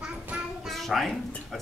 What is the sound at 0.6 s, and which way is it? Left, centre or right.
Speech, centre.